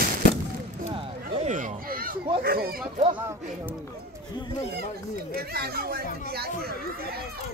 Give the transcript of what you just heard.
God damn. What the fuck? You remember Mike Mills? Every time you wanted to be out here.